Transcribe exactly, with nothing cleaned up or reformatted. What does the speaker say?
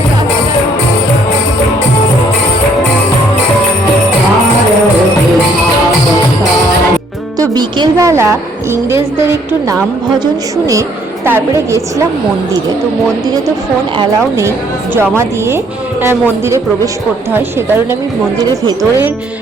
তো বিকেলবেলা ইংরেজদের একটু নাম ভজন শুনে তারপরে গেছিলাম মন্দিরে। তো মন্দিরে তো ফোন অ্যালাউ নেই, জমা দিয়ে মন্দিরে প্রবেশ করতে হয়, সে কারণে আমি মন্দিরের ভেতরের।